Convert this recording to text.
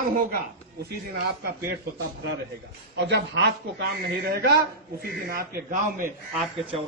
होगा उसी दिन आपका पेट स्वतः भरा रहेगा, और जब हाथ को काम नहीं रहेगा उसी दिन आपके गांव में, आपके चौराहे।